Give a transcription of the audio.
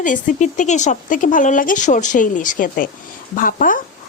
রেসিপির থেকে সব থেকে ভালো লাগে সর্ষে ইলিশ খেতে, ভাপা।